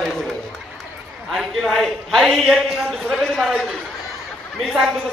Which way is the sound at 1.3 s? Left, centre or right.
Centre.